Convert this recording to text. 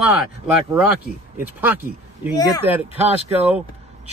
Like Rocky. It's Pocky. You can get that at Costco.